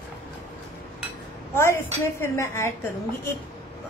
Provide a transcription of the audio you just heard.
और इसमें फिर मैं ऐड करूंगी एक